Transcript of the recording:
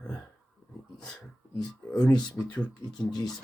Ön ismi Türk, ikinci ismi.